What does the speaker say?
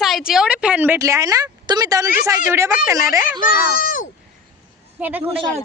साईचे एवढे फॅन भेटले आहे ना. तुम्ही तनुची साईचे व्हिडिओ बघता ना रे?